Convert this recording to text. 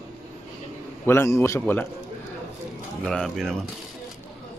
Walang WhatsApp, wala. Grabe naman.